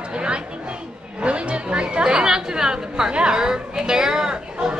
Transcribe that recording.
And I think they really did a great job. They knocked it out of the park. Yeah. Their